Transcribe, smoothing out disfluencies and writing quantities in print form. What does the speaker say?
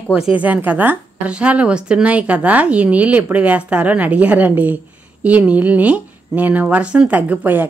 కోసేసాను కదా. వర్షాలు వస్తున్నాయి కదా, ఈ నీళ్ళు ఎప్పుడు వేస్తారో అని అడిగారండి. ఈ నీళ్ళని నేను వర్షం తగ్గిపోయాక.